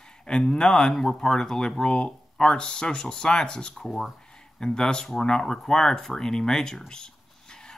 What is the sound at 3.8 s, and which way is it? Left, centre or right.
Speech, centre.